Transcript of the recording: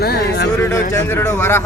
సూర్యుడు, చంద్రుడు, వరాహ.